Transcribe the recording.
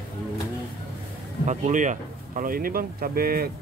40 ya. Kalau ini Bang, cabai